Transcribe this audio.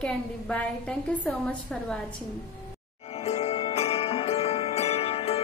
Okay అండి, bye. Thank you so much for watching.